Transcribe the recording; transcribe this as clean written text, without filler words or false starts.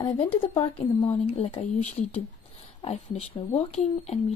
And I went to the park in the morning like I usually do. I finished my walking and